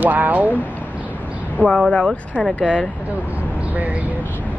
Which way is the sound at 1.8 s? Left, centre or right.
Centre.